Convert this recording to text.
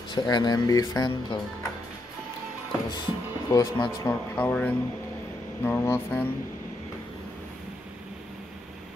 It's an NMB fan, so it pulls much more power than normal fan.